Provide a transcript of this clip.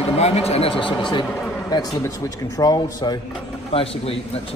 At the moment, and as I sort of said, that's limit switch controlled, so basically that's